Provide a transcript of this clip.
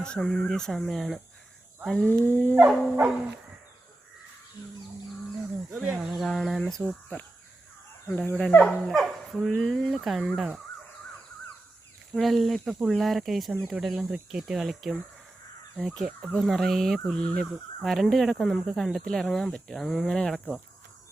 സന്ധ്യ സമയമാണ്. നല്ല നല്ല രസമാണ് കാണാൻ, സൂപ്പർ. ഉണ്ട്. ഇവിടെ എല്ലാം ഫുള്ള് കണ്ടമാണ്. ഇവിടെ എല്ലാം ഇപ്പോൾ പിള്ളേരൊക്കെ ഈ സമയത്ത് ഇവിടെ എല്ലാം ക്രിക്കറ്റ് കളിക്കും അതൊക്കെ. അപ്പോൾ നിറയെ പുല്ല് വരണ്ട് കിടക്കും, നമുക്ക് കണ്ടത്തിലിറങ്ങാൻ പറ്റും, അങ്ങനെ കിടക്കുവാ.